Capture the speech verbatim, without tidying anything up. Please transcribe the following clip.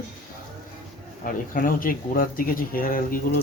আর এখানেও যে গোড়ার দিকে যে হেয়ার অ্যালগিগুলো।